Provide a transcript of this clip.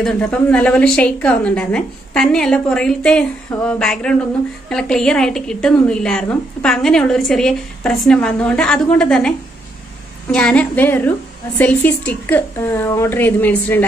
ചെയ്തുകൊണ്ട് അപ്പം നല്ലപോലെ ഷെയ്ക്ക് ആവുന്നുണ്ടായിരുന്നേ. തന്നെയല്ല പുറകിലത്തെ ബാക്ക്ഗ്രൗണ്ട് ഒന്നും നല്ല ക്ലിയർ ആയിട്ട് കിട്ടുന്നൊന്നുമില്ലായിരുന്നു. അപ്പം അങ്ങനെയുള്ളൊരു ചെറിയ പ്രശ്നം വന്നുകൊണ്ട് അതുകൊണ്ട് തന്നെ ഞാൻ വേറൊരു selfie stick order ചെയ്ത് മേടിച്ചിട്ടുണ്ടായിരുന്നു.